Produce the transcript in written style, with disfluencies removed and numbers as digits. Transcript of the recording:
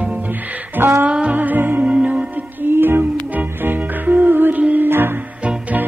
I know that you could love.